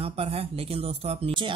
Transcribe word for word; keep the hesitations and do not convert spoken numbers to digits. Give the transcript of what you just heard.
पर है, लेकिन दोस्तों आप नीचे।